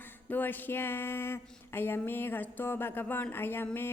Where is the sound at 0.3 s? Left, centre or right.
Left.